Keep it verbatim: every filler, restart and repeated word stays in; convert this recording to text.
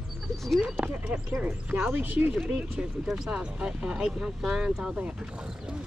You have to have carry. Now, all these shoes are big, Chelsea. They're size eight, uh, eight, nine, nines, all that.